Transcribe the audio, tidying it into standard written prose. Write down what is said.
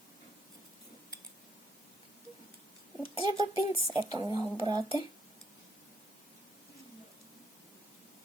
Треба пінцетом його брати.